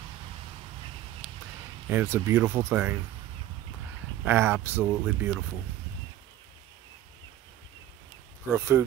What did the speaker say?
And it's a beautiful thing. Absolutely beautiful. Grow food.